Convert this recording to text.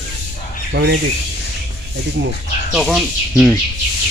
মামিন এদিক এদিক মুখ। তখন। হুম।